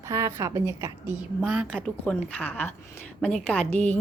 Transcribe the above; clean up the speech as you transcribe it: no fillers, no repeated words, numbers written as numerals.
ผ้าค่ะ บรรยากาศดีมากค่ะทุกคนค่ะ บรรยากาศดี